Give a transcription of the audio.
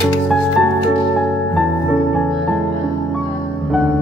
(no speech)